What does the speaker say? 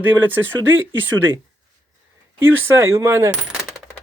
Дивляться сюди і сюди. І все. І в мене.